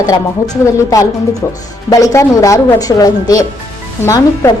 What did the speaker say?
ಜಾತ್ರಾ ಮಹೋತ್ಸವದಲ್ಲಿ ಪಾಲ್ಗೊಂಡಿದ್ದರು. ಬಳಿಕ ನೂರಾರು ವರ್ಷಗಳ ಹಿಂದೆ ಮಾಣಿಕ್ ಪ್ರಭು.